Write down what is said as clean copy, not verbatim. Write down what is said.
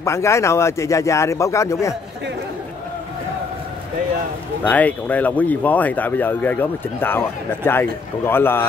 Bạn gái nào chị già già thì báo cáo anh Dũng nha. Đây, còn đây là quý vị phó hiện tại bây giờ ghê gớm Trịnh Tàu, đẹp trai, còn gọi là.